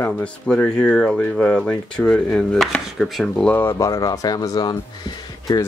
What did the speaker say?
Found this splitter here. I'll leave a link to it in the description below. I bought it off Amazon. Here's